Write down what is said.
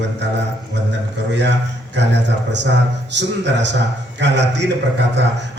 भगवंताला वंदन करूया. काल्याचा प्रसाद सुंदर असा काला तीन प्रकारचा.